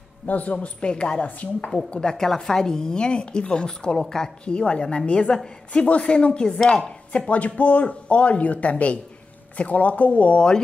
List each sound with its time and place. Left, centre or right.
0.3 s a woman's voice: left
1.2 s speech: left
1.9 s a woman's voice: centre
7.1 s speech: left